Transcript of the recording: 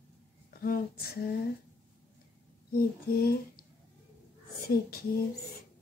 6, 7, 8.